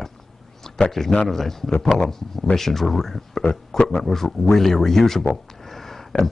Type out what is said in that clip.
In fact, there's none of the Apollo missions equipment was really reusable. And